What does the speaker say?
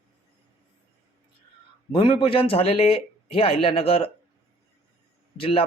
भूमिपूजन झालेले हे अहिल्यानगर जिल्हा.